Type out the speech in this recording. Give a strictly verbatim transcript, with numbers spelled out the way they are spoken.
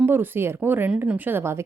ருசியாக இருக்கும். ஒரு ரெண்டு நிமிஷம் அதை வதக்கி.